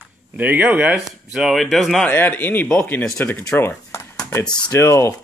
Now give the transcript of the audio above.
There you go, guys. So it does not add any bulkiness to the controller. It's still